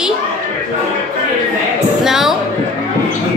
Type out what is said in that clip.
No?